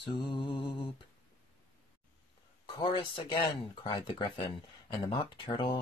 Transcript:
Soup. Chorus again, cried the Gryphon, and the Mock Turtle.